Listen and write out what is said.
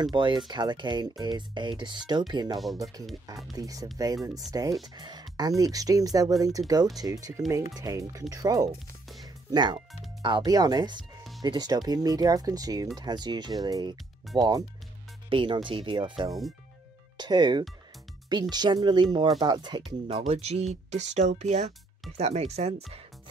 Boyer's Kallocain is a dystopian novel looking at the surveillance state and the extremes they're willing to go to to maintain control. Now, I'll be honest, the dystopian media I've consumed has usually 1. Been on TV or film, 2. Been generally more about technology dystopia, if that makes sense.